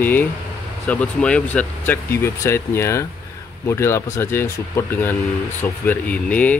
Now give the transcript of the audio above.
Ini sahabat semuanya bisa cek di websitenya model apa saja yang support dengan software ini.